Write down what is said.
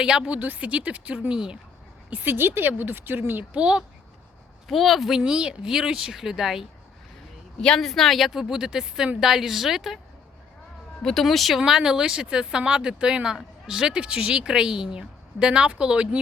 Я буду сидіти в тюрмі. І сидіти я буду в тюрмі по вині віруючих людей. Я не знаю, як ви будете з цим далі жити, бо тому що в мене лишиться сама дитина жити в чужій країні, де навколо одні.